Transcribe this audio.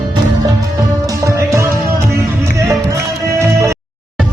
(no speech)